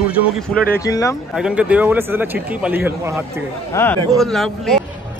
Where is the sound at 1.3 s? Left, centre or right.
Centre.